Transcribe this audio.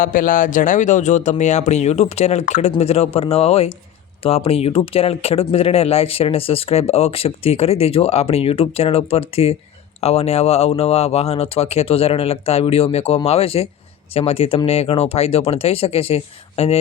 પહેલાં જણાવી દઉં, જો તમે આપણી યુટ્યુબ ચેનલ ખેડૂત મિત્ર ઉપર નવા હોય તો આપણી યુટ્યુબ ચેનલ ખેડૂત મિત્રને લાઇક, શેર અને સબસ્ક્રાઈબ અવશ્યથી કરી દેજો. આપણી યુટ્યુબ ચેનલ ઉપરથી આવા ને આવા અવનવા વાહન અથવા ખેત ઓજારોને લગતા વિડીયો મેકવામાં આવે છે, જેમાંથી તમને ઘણો ફાયદો પણ થઈ શકે છે અને.